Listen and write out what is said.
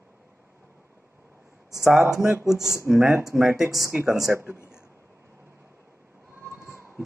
साथ में कुछ मैथमेटिक्स की कंसेप्ट भी है।